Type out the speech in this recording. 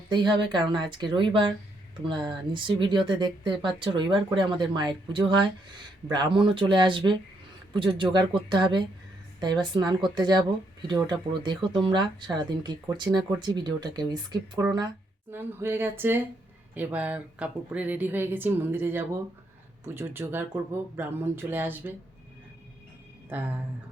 করতেই হবে, কারণ আজকে রবিবার। তোমরা নিশ্চয়ই ভিডিওতে দেখতে পাচ্ছ রবিবার করে আমাদের মায়ের পুজো হয়, ব্রাহ্মণও চলে আসবে, পুজোর জোগাড় করতে হবে। তাই এবার স্নান করতে যাব। ভিডিওটা পুরো দেখো তোমরা, সারাদিন কী করছি না করছি, ভিডিওটা কেউ স্কিপ করো না। স্নান হয়ে গেছে, এবার কাপড় পরে রেডি হয়ে গেছি, মন্দিরে যাব, পুজোর জোগাড় করব, ব্রাহ্মণ চলে আসবে। তা।